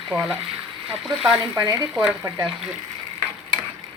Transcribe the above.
అప్పుడు తాలింపు అనేది కూరకు పట్టేస్తుంది.